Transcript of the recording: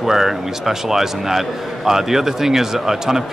And we specialize in that. The other thing is a ton of